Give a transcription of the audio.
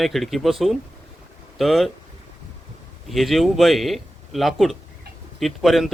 खिडकीपासून तर हे जे उभं आहे लाकूड तिथपर्यंत.